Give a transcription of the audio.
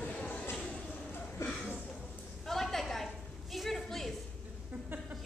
I like that guy. Eager to please.